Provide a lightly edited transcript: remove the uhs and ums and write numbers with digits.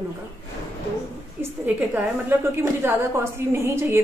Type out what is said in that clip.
का। तो इस तरीके का है, मतलब क्योंकि मुझे ज़्यादा कॉस्टली नहीं चाहिए।